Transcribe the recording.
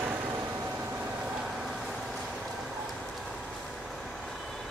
(no speech)